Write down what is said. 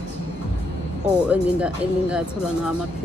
Or engingathola ngawo.